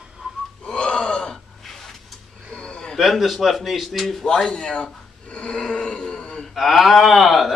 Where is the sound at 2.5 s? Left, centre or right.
Left.